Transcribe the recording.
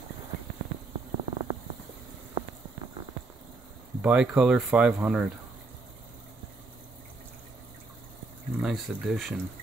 Bicolor 500. Nice addition.